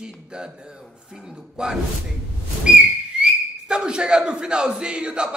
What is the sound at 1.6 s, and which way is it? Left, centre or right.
Speech, centre.